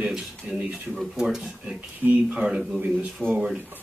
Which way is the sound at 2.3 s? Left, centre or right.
Centre.